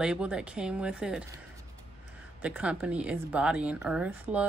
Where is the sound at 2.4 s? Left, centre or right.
Centre.